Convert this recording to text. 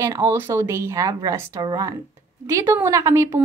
And also they have restaurant. Dito muna kami.